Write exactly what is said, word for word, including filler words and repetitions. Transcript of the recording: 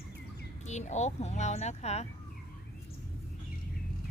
Green Oak ของเรานะคะ